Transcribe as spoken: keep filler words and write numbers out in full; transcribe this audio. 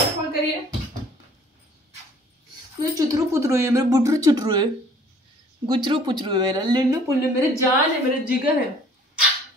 Fold करिए। मेरे चुतरू पुतरू है, मेरे बुटरू चुटरू है, गुचरू पुचरू है, मेरा लिल्लू पुल्लू, मेरे जान है, मेरे जिगर है।